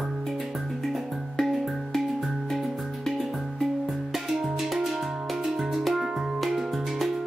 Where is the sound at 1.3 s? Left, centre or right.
Centre.